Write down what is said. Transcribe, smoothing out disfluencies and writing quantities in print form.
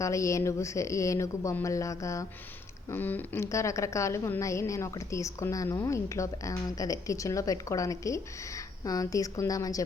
ఏనుగు బొమ్మల్లాగా ఇంకా రకరకాలు ఉన్నాయి. నేను ఒకటి తీసుకున్నాను ఇంట్లో, అదే కిచెన్లో పెట్టుకోవడానికి తీసుకుందామని చెప్పి.